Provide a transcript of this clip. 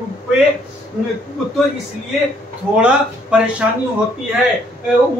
पे, तो इसलिए थोड़ा परेशानी होती है।